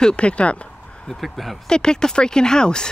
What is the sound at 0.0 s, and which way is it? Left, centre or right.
Speech, left.